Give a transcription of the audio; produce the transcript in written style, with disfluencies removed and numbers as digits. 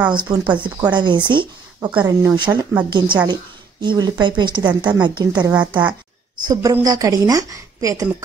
పావు స్పూన్ పసుపు కూడా వేసి ఒక 2 నిమిషాలు మగ్గించాలి. ఈ ఉల్లిపాయ పేస్ట్ ఇదంతా మగ్గిన తర్వాత శుభ్రంగా కడిగిన పీత ముక్కలు.